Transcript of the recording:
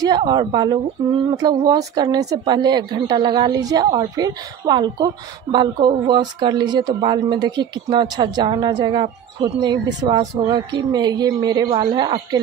और बालों मतलब वॉश करने से पहले 1 घंटा लगा लीजिए और फिर बाल को वॉश कर लीजिए। तो बाल में देखिए कितना अच्छा जान आ जाएगा, आप खुद नहीं विश्वास होगा कि ये मेरे बाल है, आपके।